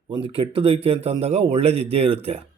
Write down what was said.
ಒಂದು ಕೆಟ್ಟದೈತೆ ಅಂತ ಅಂದಾಗ ಒಳ್ಳೇದು ಇದ್ದೇ ಇರುತ್ತೆ.